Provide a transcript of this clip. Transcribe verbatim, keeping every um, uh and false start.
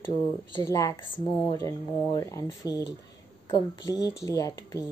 to relax more and more and feel completely at peace.